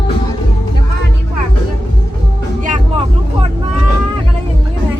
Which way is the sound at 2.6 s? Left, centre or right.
Right.